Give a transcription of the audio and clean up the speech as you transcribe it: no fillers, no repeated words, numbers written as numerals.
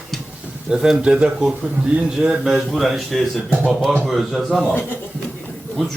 Efendim, Dede Korkut deyince mecburen işte bir papağı koyacağız ama bu.